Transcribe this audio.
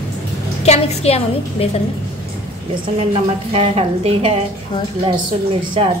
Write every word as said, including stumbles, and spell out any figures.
क्या मिक्स किया मम्मी बेसन में? बेसन में नमक है, हल्दी है, लहसुन, मिर्चा।